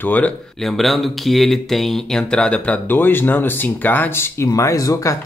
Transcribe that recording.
Lembrando que ele tem entrada para dois nano SIM cards e mais o cartão.